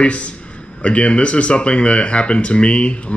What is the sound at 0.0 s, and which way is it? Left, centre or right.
Speech, left.